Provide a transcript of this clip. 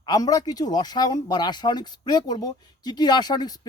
আমরা কিছু রসায়ন বা রাসায়নিক স্প্রে করব। কী কী রাসায়নিক স্প্রে?